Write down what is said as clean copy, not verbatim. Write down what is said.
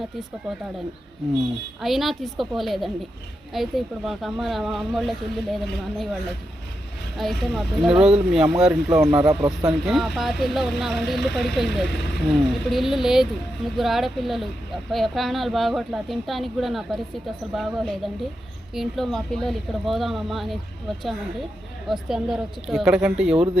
తీసుకుపోతాడని. అయినా తీసుకుపోలేదండి. అయితే ఇప్పుడు మాకు మా అమ్మోళ్ళకి ఇల్లు లేదండి, మా అన్నయ్య వాళ్ళకి. అయితే మా పిల్లలు ఇన్ని రోజులు మీ అమ్మగారి ఇంట్లో ఉన్నారా ప్రస్తుతానికి? పాతిల్లో ఉన్నామండి. ఇల్లు పడిపోయింది అది. ఇప్పుడు ఇల్లు లేదు. ముగ్గురు ఆడపిల్లలు, ప్రాణాలు బాగోట్లా, తినటానికి కూడా నా పరిస్థితి అసలు బాగోలేదండి. ఇంట్లో మా పిల్లలు ఇక్కడ పోదామమ్మా అని వచ్చామండి. వస్తే అందరు వచ్చి ఎక్కడికంటే ఎవరిది?